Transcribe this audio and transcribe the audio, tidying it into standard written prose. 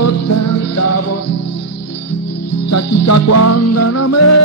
Centavos. Takika kwanda na me.